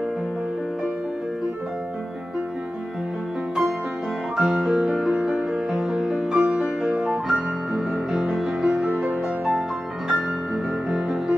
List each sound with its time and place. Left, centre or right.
4.4 s music: centre
8.8 s music: right
10.0 s music: centre